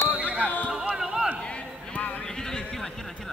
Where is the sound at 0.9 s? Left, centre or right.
Centre.